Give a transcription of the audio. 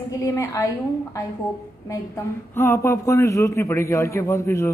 के लिए मैं आई हूँ। I hope मैं एकदम। हाँ, आपको आने की जरूरत नहीं पड़ेगी आज के बाद, कोई जरूरत।